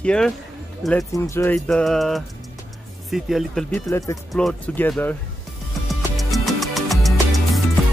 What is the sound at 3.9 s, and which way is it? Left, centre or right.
Speech, centre.